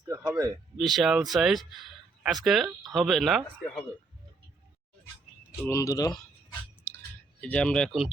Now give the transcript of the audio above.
হবে। বিশাল সাইজ। আজকে হবে না? আজকে হবে। তো বন্ধুরা, এই যে আমরা এখন।